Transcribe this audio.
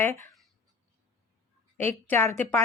एक 4 ते 5.